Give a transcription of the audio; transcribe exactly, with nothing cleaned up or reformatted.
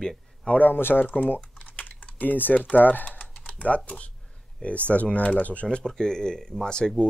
Bien, ahora vamos a ver cómo insertar datos. Esta es una de las opciones porque eh, más seguro.